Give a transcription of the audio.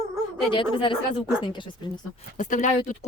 Федя, я тобі зараз сразу вкусненьке щось принесу. Оставляю тут.